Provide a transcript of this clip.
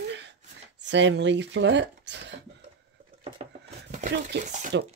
Same leaflet. Don't get stuck.